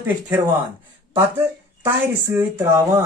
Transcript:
پیٚٹھۍ پھِروان، پتہٕ تہرِ سۭتۍ ترٛاوان۔